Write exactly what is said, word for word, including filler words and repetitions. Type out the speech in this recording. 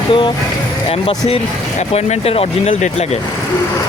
তো এম্বাসির অ্যাপয়েন্টমেন্টের original date লাগে।